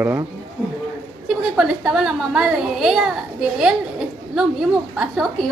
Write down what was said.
¿Verdad? Sí, porque cuando estaba la mamá de ella, de él, es lo mismo pasó que yo.